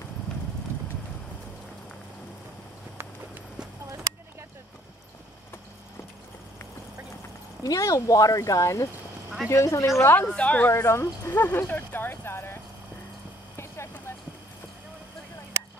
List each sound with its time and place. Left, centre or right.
7.6 s speech: left
10.0 s speech: left
10.7 s speech: left
13.6 s vehicle: left